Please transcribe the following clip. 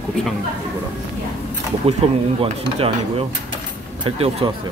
곱창 이거라. 먹고 싶어 먹은 건 진짜 아니고요. 갈 데 없어 왔어요.